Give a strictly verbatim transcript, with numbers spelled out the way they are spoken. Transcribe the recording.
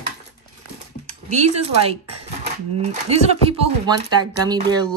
These is like, these are for people who want that gummy bear look.